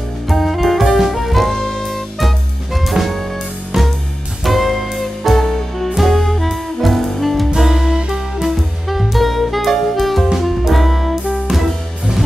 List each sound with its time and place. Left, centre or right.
0.3 s saxophone: centre
3.7 s music: centre
4.5 s music: centre
7.5 s music: centre
8.5 s music: centre
10.3 s music: centre
10.7 s music: centre